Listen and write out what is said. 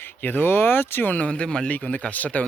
ஏதாச்சும் ஒன்று வந்து மல்லிக்கு வந்து கஷ்டத்தை.